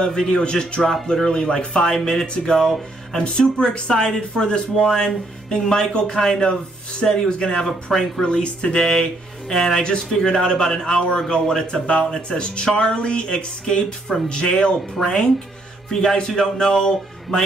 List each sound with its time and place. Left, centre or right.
0.0 s a man's voice: centre
2.6 s speech: centre
3.3 s speech: left
7.6 s a man's voice: centre
8.3 s a man's voice: left
15.0 s speech: centre
15.9 s a man's voice: centre